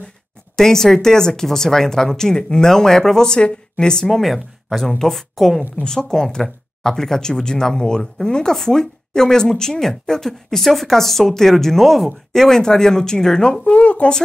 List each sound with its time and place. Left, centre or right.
0.6 s speech: centre
13.7 s speech: left